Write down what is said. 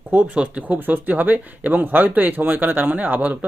খুব স্বস্তি, খুব স্বস্তি হবে এবং হয়তো এই সময়কালে তার মানে আবহাওয়া দপ্তর।